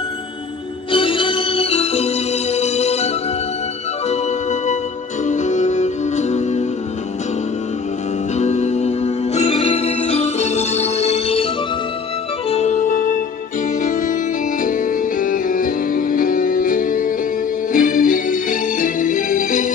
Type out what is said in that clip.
(no speech)